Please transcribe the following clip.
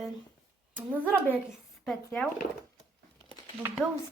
No zrobię jakiś specjał, bo był.